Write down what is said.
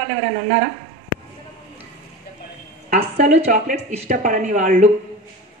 వాళ్ళు ఎవరైనా ఉన్నారా? అస్సలు చాక్లెట్స్ ఇష్టపడని వాళ్ళు.